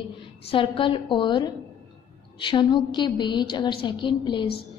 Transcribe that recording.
Circle और शनहुक के बीच अगर सेकंड प्लेस।